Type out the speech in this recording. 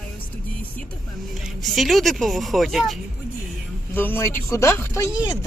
Всі люди повиходять. Думають, куди хто їде.